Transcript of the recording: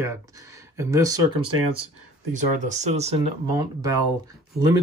In this circumstance, these are the Citizen Montbell Limited.